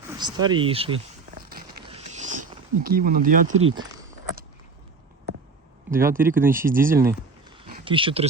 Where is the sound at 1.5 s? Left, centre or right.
Right.